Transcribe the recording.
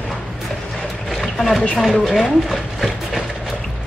Tsaka natin siya haluin.